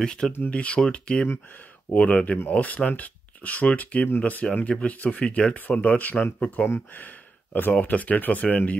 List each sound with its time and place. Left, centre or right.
0.0 s speech: centre
0.5 s speech: left
0.7 s speech: centre
6.9 s a sound: left
7.7 s speech: left